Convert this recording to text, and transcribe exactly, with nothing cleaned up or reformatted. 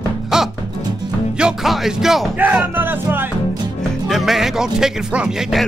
Huh? Your car is gone. Yeah, no, that's right. The man gonna take it from you, ain't that